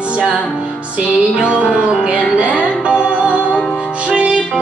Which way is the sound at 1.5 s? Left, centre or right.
Right.